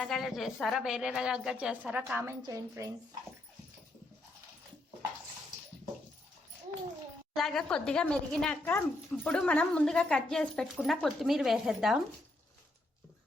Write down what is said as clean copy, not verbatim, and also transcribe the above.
రకంగా చేస్తారా, వేరే రకంగా చేస్తారా కామెంట్ చేయండి ఫ్రెండ్స్. అలాగా కొద్దిగా మెరిగినాక ఇప్పుడు మనం ముందుగా కట్ చేసి పెట్టుకున్న కొత్తిమీర వేసేద్దాం.